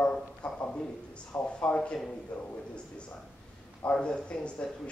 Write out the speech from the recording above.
Our capabilities, how far can we go with this design? Are there things that we